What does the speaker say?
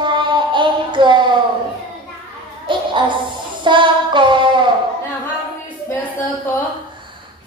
Triangle. It's a circle. Now, how do you spell circle?